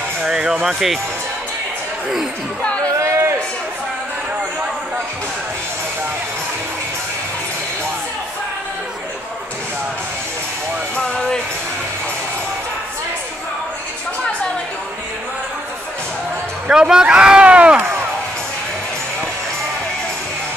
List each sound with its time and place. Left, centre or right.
0.2 s speech: centre
3.0 s a sound: right
11.0 s music: centre
16.6 s speech: centre